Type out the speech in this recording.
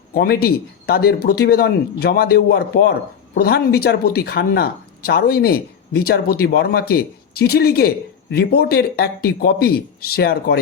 Committee তাদের প্রতিবেদন জমা দেওয়ার পর প্রধান বিচারপতি খান্না 4ই মে বিচারপতি বর্মাকে চিঠি লিখে রিপোর্টের একটি কপি শেয়ার করে।